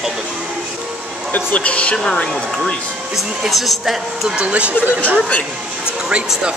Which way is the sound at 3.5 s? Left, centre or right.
Centre.